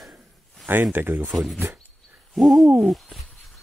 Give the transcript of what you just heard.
Ein Deckel gefunden. Uhu.